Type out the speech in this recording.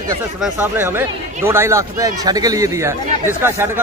जैसे सरपंच साहब ने हमें 2-2.5 लाख रुपए एक शेड के लिए दिया है, जिसका शेड का।